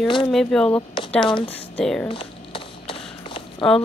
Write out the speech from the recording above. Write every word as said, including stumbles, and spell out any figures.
Maybe I'll look downstairs. I'll